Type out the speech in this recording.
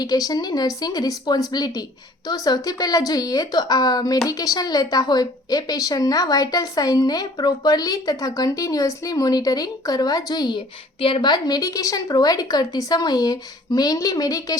મેડિકેશનની nursing responsibility. તો સૌથી પહેલાં જોઈએ તો આ મેડિકેશન લેતા હોય એ પેશન્ટના વાઇટલ સાઇનને પ્રોપરલી તથા કન્ટિન્યુઅસલી મોનિટરિંગ કરવા જોઈએ. ત્યારબાદ મેડિકેશન પ્રોવાઈડ કરતી સમયે મેઇનલી મેડિકેશન.